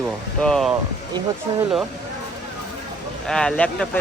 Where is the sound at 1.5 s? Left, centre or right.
Centre.